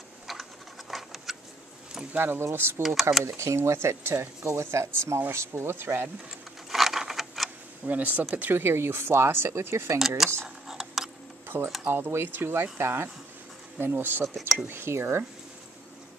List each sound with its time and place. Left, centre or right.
0.3 s a sound: centre
2.1 s speech: right
2.8 s speech: centre
3.3 s speech: right
4.5 s speech: right
5.5 s speech: right
6.7 s a sound: centre
7.8 s speech: right
8.6 s speech: right
9.9 s speech: centre
10.7 s a sound: centre
11.5 s speech: right
11.9 s speech: right